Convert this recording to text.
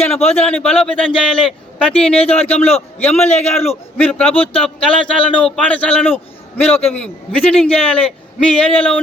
భోజనాన్ని బలోపేతం చేయాలి. ప్రతి నియోజకవర్గంలో ఎమ్మెల్యే గారు మీరు ప్రభుత్వ కళాశాలను, పాఠశాలను మీరు ఒక విజిటింగ్ చేయాలి. మీ ఏరియాలో.